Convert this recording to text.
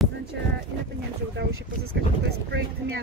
Prezydencie, ile pieniędzy udało się pozyskać, bo to jest projekt miasta.